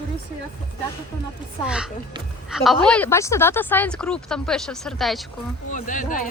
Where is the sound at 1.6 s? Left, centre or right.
Centre.